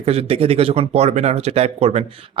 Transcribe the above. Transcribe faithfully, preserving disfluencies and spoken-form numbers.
দেখে দেখে যখন পড়বেন আর হচ্ছে টাইপ করবেন।